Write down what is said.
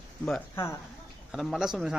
बर. हा. आता मला तुम्ही.